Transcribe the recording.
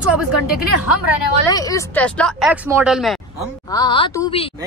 24 घंटे के लिए हम रहने वाले हैं इस Tesla x model में। हम? हाँ हाँ तू भी। मैं।